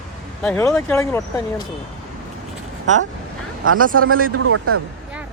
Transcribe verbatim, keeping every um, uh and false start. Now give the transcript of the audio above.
ನಾ ಹೇಳೋದ ಕೇಳಂಗಿಲ್ಲ ಒಟ್ಟ ನೀ ಅಂತೂ. ಹಾ, ಅನ್ನ ಸಾರ ಮೇಲೆ ಇದ್ದು ಬಿಡು ಒಟ್ಟ ಅದು. ಯಾರು?